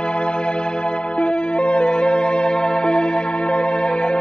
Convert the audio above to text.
(no speech)